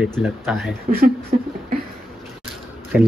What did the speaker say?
लगता है.